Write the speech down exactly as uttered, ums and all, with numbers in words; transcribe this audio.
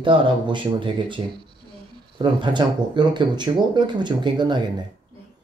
있다라고 보시면 되겠지. 네. 그럼 반창고 이렇게 붙이고 이렇게 붙이면 게임 끝나겠네. 네.